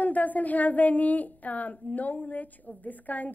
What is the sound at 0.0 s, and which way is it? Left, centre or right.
Speech, left.